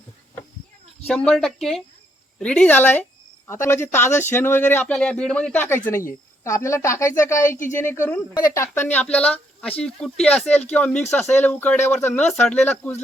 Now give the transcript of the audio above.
100% ready झालाय. आता जे ताजं शेण वगैरे आपल्याला या बेडमध्ये टाकायचं नाहीये, तर आपल्याला टाकायचं काय की जेणेकरून टाकताना आपल्याला अशी कुट्टी असेल किंवा मिक्स असेल, उकरड्यावरचा न सडलेला कुजलेला.